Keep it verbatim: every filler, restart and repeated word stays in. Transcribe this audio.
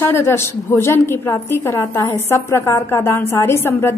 रस भोजन की प्राप्ति कराता है। सब प्रकार का दान सारी समृद्धि।